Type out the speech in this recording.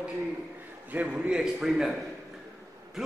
Que j'ai voulu exprimer.